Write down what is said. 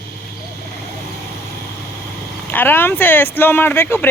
ಆರಾಮ್ಸೆ ಸ್ಲೋ ಮಾಡಬೇಕು.